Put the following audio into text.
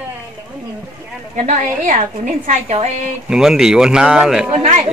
Cov no ib yam kuv niag ntxhais cov nws muab ntim ua hnab lawm.